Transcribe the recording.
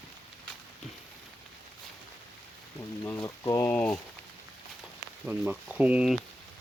ต้นมะละกอ ต้นมะคุง